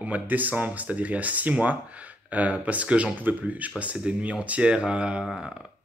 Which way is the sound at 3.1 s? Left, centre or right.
Right.